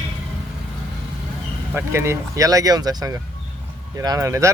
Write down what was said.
पटक्याने याला घेऊन जा सांगा, हे राहणार नाही. जा.